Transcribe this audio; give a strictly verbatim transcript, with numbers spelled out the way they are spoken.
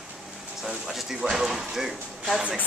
So I just did whatever I wanted to do. That's And they